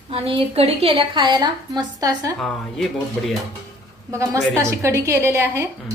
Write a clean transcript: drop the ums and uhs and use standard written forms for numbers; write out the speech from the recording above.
आणि कढी केल्या खायला मस्त असं. हाँ, ये बहुत बढ़िया है. बघा, मस्त अशी कढी केलेली आहे.